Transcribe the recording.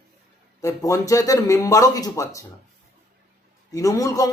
তাই পঞ্চায়েতের মেম্বারও কিছু পাচ্ছে না। তৃণমূল কংগ্রেস।